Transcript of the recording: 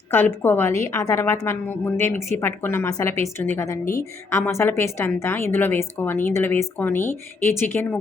కలుపుకోవాలి. ఆ తర్వాత మనం ముందే మిక్సీ పట్టుకున్న మసాలా పేస్ట్ ఉంది కదండి, ఆ మసాలా పేస్ట్ అంతా ఇందులో వేసుకోవాలి. ఇందులో వేసుకొని ఈ చికెన్.